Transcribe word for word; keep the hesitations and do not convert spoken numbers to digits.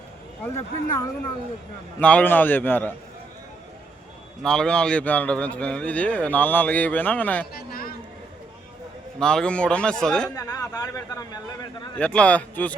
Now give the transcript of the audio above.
వాళ్ళు చెప్పింది నాలుగు నాలుగు చెప్పినారు. నాలుగు నాలుగు చెప్పినారు. నాలుగు నాలుగు చెప్పినారంట ఫ్రెండ్స్. ఇది నాలుగు నాలుగు అయిపోయినా కానీ నాలుగు మూడు అన్న ఇస్తుంది. ఎట్లా చూసు.